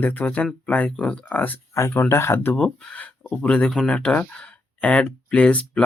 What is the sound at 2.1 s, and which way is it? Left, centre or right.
Speech, left.